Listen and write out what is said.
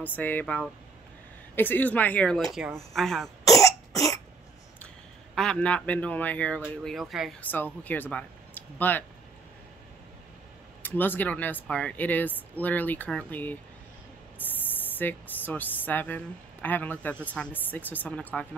Say about, excuse my hair look, y'all. I have not been doing my hair lately, okay? So who cares about it? But let's get on this part. It is literally currently 6 or 7. I haven't looked at the time. It's 6 or 7 o'clock in